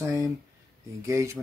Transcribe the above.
Same, the engagement.